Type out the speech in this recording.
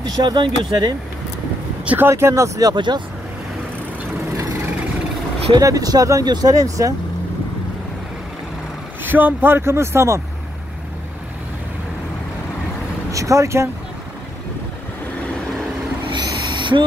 Dışarıdan göstereyim. Çıkarken nasıl yapacağız? Şöyle bir dışarıdan göstereyim size. Şu an parkımız tamam. Çıkarken şu